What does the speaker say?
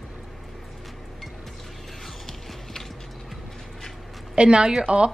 And now you're all